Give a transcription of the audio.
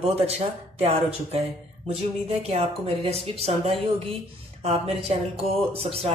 बहुत अच्छा तैयार हो चुका है। मुझे उम्मीद है कि आपको मेरी रेसिपी पसंद आई होगी। आप मेरे चैनल को सब्सक्राइब।